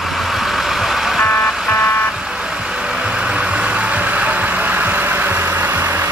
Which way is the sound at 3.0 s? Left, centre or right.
Right.